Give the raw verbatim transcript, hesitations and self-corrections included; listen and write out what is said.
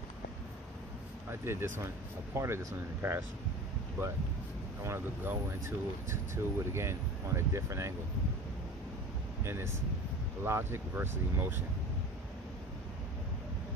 I did this one, a part of this one in the past, but I want to go into to it again on a different angle. And it's logic versus emotion.